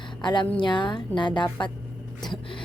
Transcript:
Alam niya na dapat.